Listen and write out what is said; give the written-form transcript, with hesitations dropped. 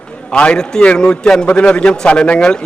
1750-ലധികം ചലനങ്ങൾ.